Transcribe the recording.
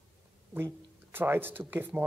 We tried to give more.